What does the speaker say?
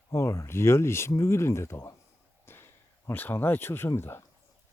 오늘 2월 26일인데도 오늘 상당히 춥습니다.